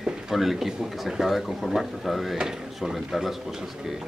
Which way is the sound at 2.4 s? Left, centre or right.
Centre.